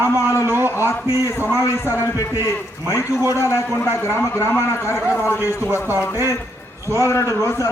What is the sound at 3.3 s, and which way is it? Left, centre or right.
Speech, left.